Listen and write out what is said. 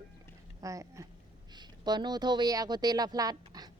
ไป ปอนูโทวีอาโกติละพลัด